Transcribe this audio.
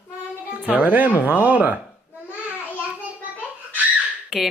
Ya veremos ahora. Mamá, ¿y hacer papel? Que